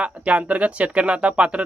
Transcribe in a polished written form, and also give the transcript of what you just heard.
त्या अंतर्गत शेतकऱ्यांना आता पात्र.